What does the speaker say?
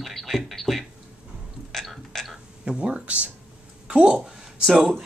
It works. Cool. So